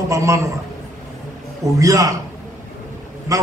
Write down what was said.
Aba ma no a, owie a.